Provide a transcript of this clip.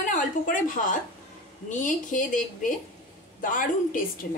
মানে অল্প করে ভাত নিয়ে খেয়ে দেখবে, দারুণ টেস্ট।